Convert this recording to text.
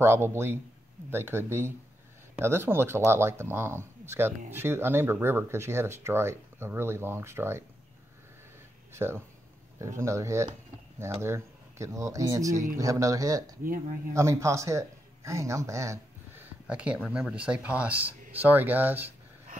Probably they could be. Now this one looks a lot like the mom. It's got, I named her River because she had a stripe, a really long stripe. So there's another het. Now they're getting a little antsy. We have another het. Yeah, right here. I mean, pos het. Dang, I'm bad. I can't remember to say pos. Sorry, guys.